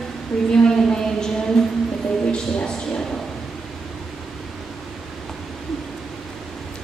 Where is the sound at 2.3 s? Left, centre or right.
Centre.